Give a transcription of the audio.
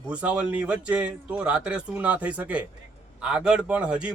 ભૂસાવલની વચ્ચે તો રાત્રે શું ના થઈ શકે? આગળ પણ હજી.